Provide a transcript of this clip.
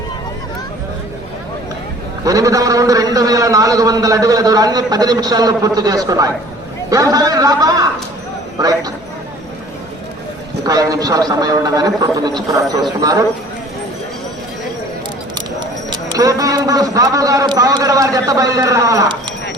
8వ రౌండ్ 2400 అడుగుల దూరాన్ని 10 నిమిషాల్లో పూర్తి చేసుకున్నాయి. ఏం సమయం రాబా? రైట్, ఇంకా 5 నిమిషాల సమయం ఉండగానే పూర్తి నుంచి ప్రాప్తి చేసుకున్నారు. కేబిఎన్ బుల్స్ బాబు గారు పావగడ వారి జత బయలుదేరి రావాలా?